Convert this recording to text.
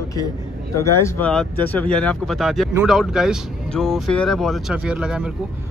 Okay तो guys बात जैसे भैया ने आपको बता दिया, no doubt guys जो फेयर है बहुत अच्छा फेयर लगा है मेरे को।